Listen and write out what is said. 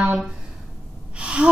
How